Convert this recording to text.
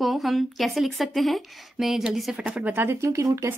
को हम कैसे लिख सकते हैं, मैं जल्दी से फटाफट बता देती हूँ कि रूट कैसे।